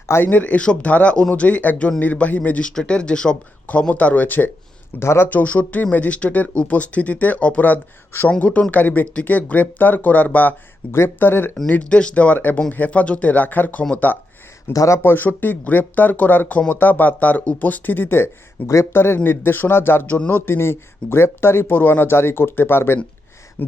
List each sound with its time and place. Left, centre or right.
0.3 s speech: left
2.6 s speech: centre
4.9 s speech: left
5.3 s speech: left
8.3 s speech: centre
11.7 s speech: centre
14.7 s speech: left
15.0 s speech: left